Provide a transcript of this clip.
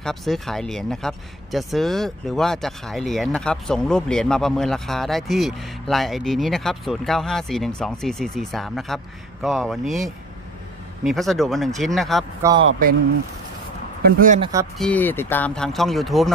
ครับซื้อขายเหรียญนะครับ จะซื้อหรือว่าจะขายเหรียญนะครับ ส่งรูปเหรียญมาประเมินราคาได้ที่ Line ID นี้นะครับ 0954124443 นะครับ ก็วันนี้ มีพัสดุมาหนึ่งชิ้นนะครับ ก็เป็น เพื่อนๆนะครับที่ติดตามทางช่อง YouTube.